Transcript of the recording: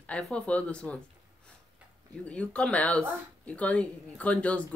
I fall for all those ones. You come my house, you can't just go.